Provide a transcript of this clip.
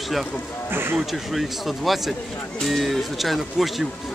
Шляхом, враховуючи, що їх 120 і, звичайно, коштів.